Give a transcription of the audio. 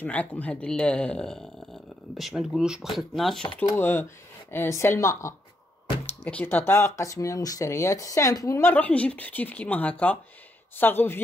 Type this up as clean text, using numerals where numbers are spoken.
معاكم هاد باش ما تقولوش بخلتنا، surtout سلمى قالت لي طاطا قسم من المشتريات simple، وين ما نروح نجيب تفتيف كيما هكا ça.